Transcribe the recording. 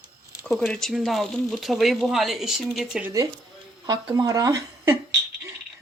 Kokoreçimi de aldım. Bu tavayı bu hale eşim getirdi. Hakkımı haram.